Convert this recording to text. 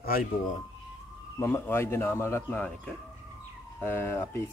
ආයුබෝවන්. මම වෛද්‍ය නාමල් රත්නායක. අපි.